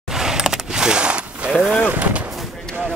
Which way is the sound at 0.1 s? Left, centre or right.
Centre.